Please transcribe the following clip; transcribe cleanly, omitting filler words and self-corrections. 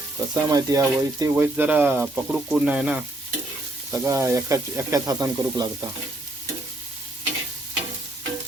कसा माहिती आहे, वय ते वैत जरा पकडूक कोण नाही ना, सगळा एकाच एकाच हातान करूक लागता.